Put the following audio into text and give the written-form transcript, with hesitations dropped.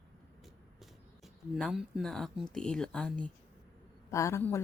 Numb na akong tiil ani. Parang wala.